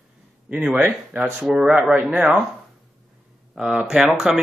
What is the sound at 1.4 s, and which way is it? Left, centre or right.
Speech, centre.